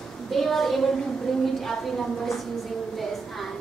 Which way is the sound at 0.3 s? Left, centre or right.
Centre.